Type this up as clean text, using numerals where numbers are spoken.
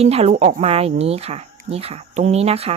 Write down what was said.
ทะลุออกมาอย่างนี้ค่ะ นี่ค่ะ ตรงนี้นะคะ